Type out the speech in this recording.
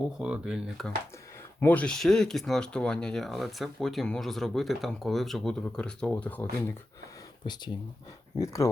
У холодильника. Може, ще якісь налаштування є, але це потім можу зробити там, коли вже буду використовувати холодильник постійно. Відкриваю.